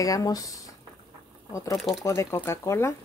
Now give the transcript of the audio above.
Agregamos otro poco de Coca-Cola.